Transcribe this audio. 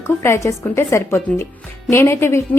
Fry చేసుకుంటే సరిపోతుంది. నేనైతే వీటిని